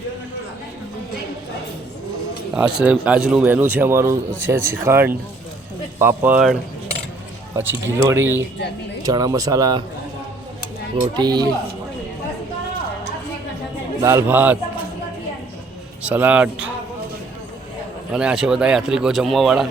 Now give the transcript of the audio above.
આજનું મેનુ છે અમારું છે શ્રીખંડ, પાપડ, પછી ગિલોડી, ચણા મસાલા, રોટી, દાલ ભાત, સલાડ અને આ છે બધા યાત્રિકો જમવાવાળા.